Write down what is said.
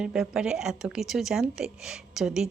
ব্যাপারে এত কিছু জানতে। যদি।